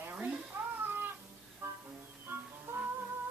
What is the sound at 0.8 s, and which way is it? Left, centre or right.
Music, right.